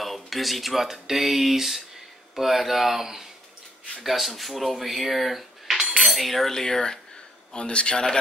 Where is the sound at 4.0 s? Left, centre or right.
Centre.